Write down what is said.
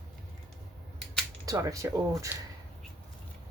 Człowiek się uczy.